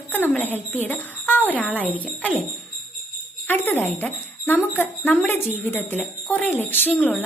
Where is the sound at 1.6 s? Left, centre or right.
Right.